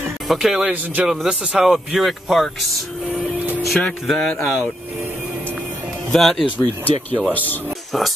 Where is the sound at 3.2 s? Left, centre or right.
Right.